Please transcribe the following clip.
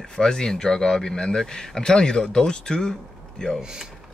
Fuzzy and Drug Obby, man. I'm telling you though, those two, yo.